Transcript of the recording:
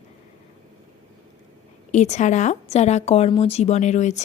এছাড়া যারা কর্মজীবনে রয়েছে।